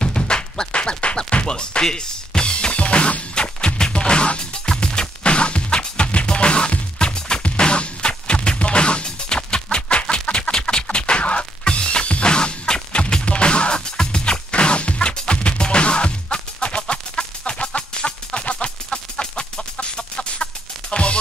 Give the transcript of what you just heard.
Bust this.